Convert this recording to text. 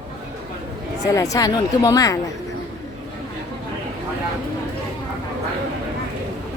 เสละชานนท์คือบ่มาล่ะ